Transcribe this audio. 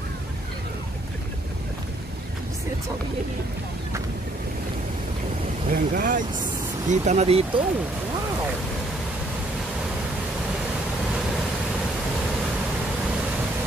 Ayan guys, kita na dito. Wow!